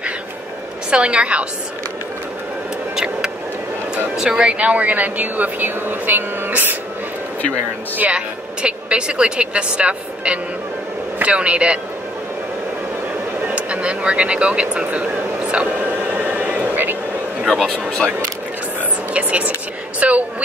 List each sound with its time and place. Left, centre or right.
0.8 s a woman's voice: centre
4.1 s speech: centre; by 6.8 s right
8.6 s a woman's voice: centre
13.5 s speech: right
15.5 s a sound: right
18.8 s whispering: right
20.0 s speech: right